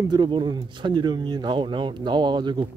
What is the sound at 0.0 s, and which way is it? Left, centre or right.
Speech, centre.